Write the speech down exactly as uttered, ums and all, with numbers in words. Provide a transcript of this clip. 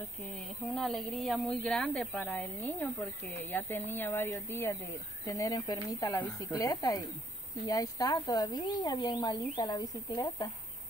Que es una alegría muy grande para el niño porque ya tenía varios días de tener enfermita la bicicleta y, y ya está todavía bien malita la bicicleta.